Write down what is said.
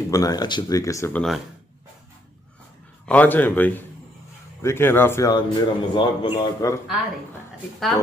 बनाएं, अच्छे तरीके से बनाएं। आ जाएं भाई। देखें राफिया आज मेरा मजाक बनाकर आ रही।